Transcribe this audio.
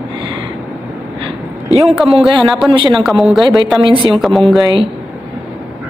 Yung kamunggay, hanapan mo siya ng kamunggay. Vitamin C yung kamunggay.